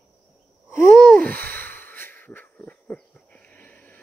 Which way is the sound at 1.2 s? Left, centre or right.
Left.